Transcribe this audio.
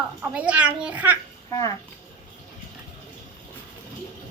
เอาไปล้างไงค่ะ ค่ะ